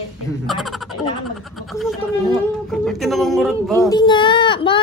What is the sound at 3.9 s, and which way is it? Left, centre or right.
Speech, centre.